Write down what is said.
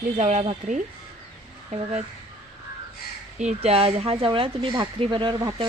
आपली जवळा भाकरी. हे बघा, हा जवळा तुम्ही भाकरीबरोबर, भाताबरोबर.